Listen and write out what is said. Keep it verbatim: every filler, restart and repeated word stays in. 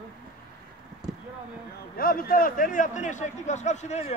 Ya Mustafa senin yaptığın eşeklik başka bir şey değil ya.